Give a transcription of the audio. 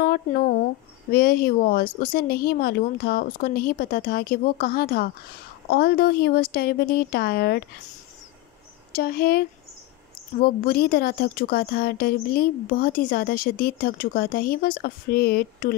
Not know where he was. उसे नहीं मालूम था, उसको नहीं पता था कि वो कहाँ था। Although he was terribly tired, चाहे वो बुरी तरह थक चुका था, टेरिबली बहुत ही ज़्यादा शदीद थक चुका था। He was afraid to